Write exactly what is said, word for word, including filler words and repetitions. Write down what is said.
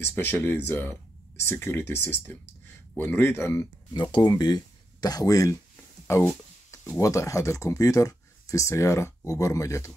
Especially the security system. ونريد أن نقوم بتحويل أو وضع هذا الكمبيوتر في السيارة وبرمجته.